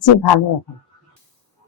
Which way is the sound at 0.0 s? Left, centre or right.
Left.